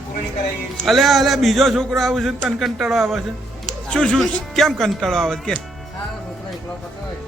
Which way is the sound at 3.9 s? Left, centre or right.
Centre.